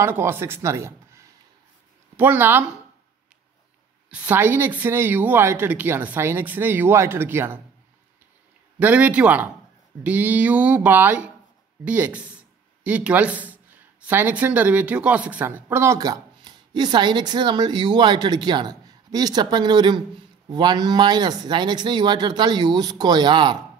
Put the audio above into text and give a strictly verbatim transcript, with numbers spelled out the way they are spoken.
ആണ് cos X എന്നറിയാം. അപ്പോൾ നാം സൈൻ എക്സിനെ യു ആയിട്ട് എടുക്കുകയാണ്. സൈൻ എക്സിനെ യു ആയിട്ട് എടുക്കുകയാണ്. ഡെറിവേറ്റീവ് ആണ് d u by d x equals sine എക്സിന്റെ derivative cos X ആണ്. ഇവിടെ നോക്കുക, ഈ സൈൻ എക്സിനെ നമ്മൾ യു ആയിട്ട് എടുക്കുകയാണ്. അപ്പോൾ ഈ സ്റ്റെപ്പ് എങ്ങനെ വരും? One minus sine എക്സിനെ U ആയിട്ട് എടുത്താൽ യു സ്ക്വയർ.